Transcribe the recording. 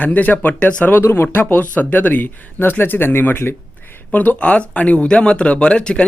खानदेशा पट्ट्यात सर्वदूर मोठा पाऊस सध्या तरी नसल्याचे त्यांनी म्हटले. परंतु आज आणि उद्या मात्र बऱ्याच ठिकाणी.